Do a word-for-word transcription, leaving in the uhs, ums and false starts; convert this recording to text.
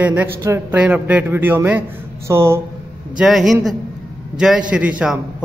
Next train update video में। सो जय हिंद, जय श्री श्याम।